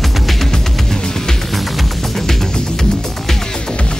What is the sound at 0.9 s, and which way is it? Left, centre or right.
Music, centre.